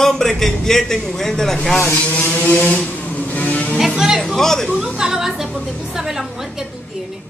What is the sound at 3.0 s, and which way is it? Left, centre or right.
Music, left.